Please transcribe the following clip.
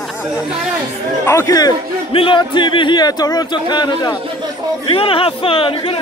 Okay, Milo TV here, Toronto, Canada. We're gonna have fun. We're gonna.